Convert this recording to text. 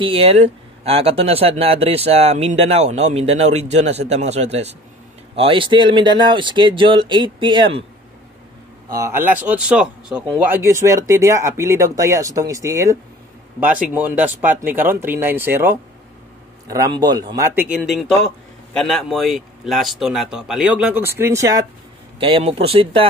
STL kato na sad na address sa Mindanao, no? Mindanao region na sad ta, mga swertres. Oh, STL Mindanao schedule 8 PM. Alas 8. So kung wa gyud swerte diha, apili daw taya sa tong STL. Basig mo on the spot ni karon 390 Rumble. Automatic ending to kana mo'y last to nato. Palihog lang kog screenshot kaya mo proceed ta.